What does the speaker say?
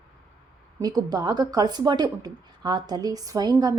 మీకు బాగా కలుసుబాటే ఉంటుంది. ఆ తల్లి స్వయంగా.